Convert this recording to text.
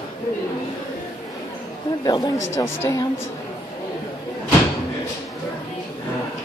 The building still stands.